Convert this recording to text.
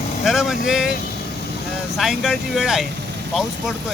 खरं म्हणजे सायंकाळची वेळ आहे, पाऊस पडतोय.